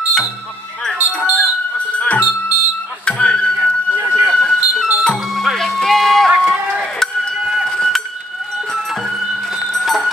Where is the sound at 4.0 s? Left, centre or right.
Right.